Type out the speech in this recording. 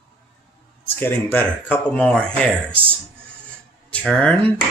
It's getting better. A couple more hairs. Turn.